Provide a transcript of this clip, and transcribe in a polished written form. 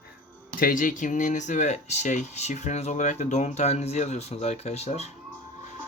TC kimliğinizi ve şifreniz olarak da doğum tarihinizi yazıyorsunuz arkadaşlar.